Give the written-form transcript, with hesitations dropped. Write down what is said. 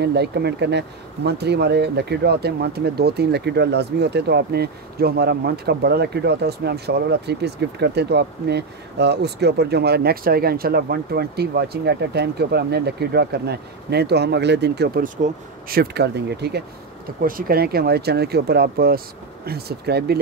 Like comment करना है। Monthly हमारे लकी ड्रा होते हैं, मंथ में 2-3 लकी ड्रा लाजमी होते हैं। तो आपने जो हमारा मंथ का बड़ा लकी ड्रा होता है उसमें हम शॉल वाला 3 पीस गिफ्ट करते हैं। तो आपने उसके ऊपर जो हमारा नेक्स्ट आएगा इंशाल्लाह 120 watching at a time के ऊपर हमने लकी ड्रा करना है, नहीं तो हम अगले दिन के ऊपर उसको शिफ्ट कर देंगे, ठीक है। तो कोशिश करें कि हमारे चैनल के ऊपर आप सब्सक्राइब भी।